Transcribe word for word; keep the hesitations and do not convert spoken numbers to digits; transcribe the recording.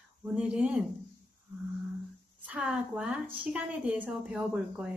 오늘은 어, 사과 시간에 대해서 배워볼 거예요.